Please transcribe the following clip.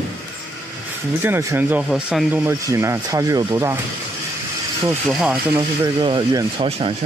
福建的泉州和山东的济南差距有多大？说实话，真的是这个远超想象。